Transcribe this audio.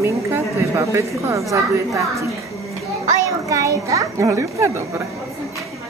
Maminka, to je bábätko a vzadu je tátik. Olivka je to? Olivka, dobre.